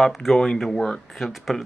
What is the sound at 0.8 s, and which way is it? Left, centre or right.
Speech, centre.